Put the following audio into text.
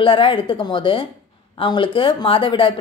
ரெகுலராக எடுத்துக்கும் போது அவங்களுக்கு மாதவிடாய்.